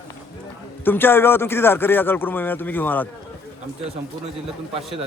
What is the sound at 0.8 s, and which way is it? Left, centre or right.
A man's voice, centre.